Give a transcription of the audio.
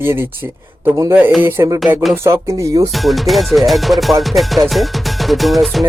দিয়ে দিচ্ছি। তো বন্ধুরা, এই স্যাম্পল প্যাকগুলো সব কিন্তু ইউজফুল, ঠিক আছে, একবারে পারফেক্ট আছে। তো তোমরা শুনে।